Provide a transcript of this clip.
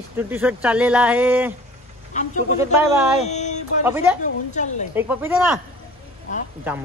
तुटी shirt चाललेला आहे. तुटी shirt bye bye. पप्पी दे. घेऊन चाललंय. एक पप्पी दे ना. जाम.